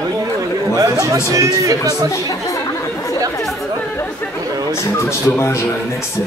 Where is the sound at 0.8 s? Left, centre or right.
Right.